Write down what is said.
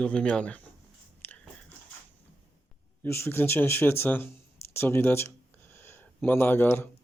Do wymiany. Już wykręciłem świecę, co widać, ma nagar.